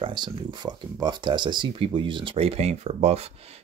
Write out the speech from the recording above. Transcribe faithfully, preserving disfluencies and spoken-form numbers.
Try some new fucking buff tests. I see people using spray paint for buff.